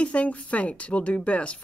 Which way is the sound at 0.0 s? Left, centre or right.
Left.